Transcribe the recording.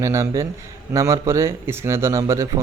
নামবেন, নামার পরে স্ক্রিনে দেওয়া নাম্বারে ফোন।